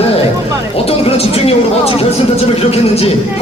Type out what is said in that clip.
어떤 그런 집중력으로 멋진 결승 타점을 기록했는지.